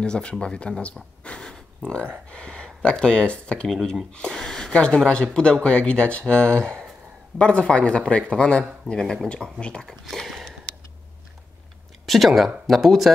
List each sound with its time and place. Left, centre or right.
0.0 s speech: centre
1.2 s a sound: centre
2.2 s speech: centre
3.6 s speech: centre
10.1 s speech: centre
12.3 s speech: centre